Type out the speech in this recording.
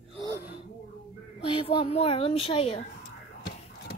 I have one more. Let me show you.